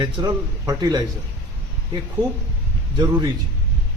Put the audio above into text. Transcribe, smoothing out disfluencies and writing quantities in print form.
Natural fertiliser એ ખૂબ જરૂરી છે.